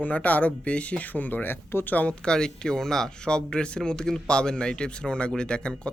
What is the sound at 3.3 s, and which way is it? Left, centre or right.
Speech, left.